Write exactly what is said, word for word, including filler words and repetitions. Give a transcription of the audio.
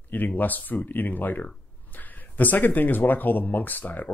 Eating less food, eating lighter. The second thing is what I call the monk's diet, or